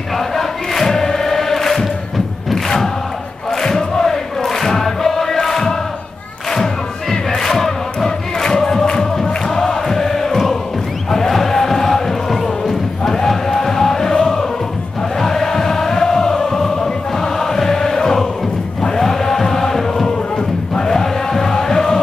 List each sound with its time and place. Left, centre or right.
0.4 s chant: centre
3.6 s chant: centre
6.5 s crowd: centre
8.5 s music: centre
9.8 s chant: centre
11.1 s music: centre
18.8 s a sound: centre
20.8 s music: centre